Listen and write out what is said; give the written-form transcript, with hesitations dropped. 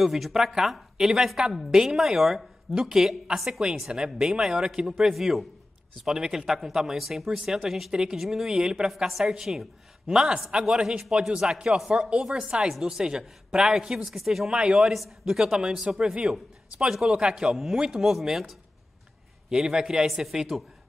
O vídeo para cá, ele vai ficar bem maior do que a sequência, né? Bem maior aqui no preview. Vocês podem ver que ele está com tamanho 100%, a gente teria que diminuir ele para ficar certinho. Mas agora a gente pode usar aqui, ó, for oversized, ou seja, para arquivos que estejam maiores do que o tamanho do seu preview. Você pode colocar aqui, ó, muito movimento, e ele vai criar esse efeito.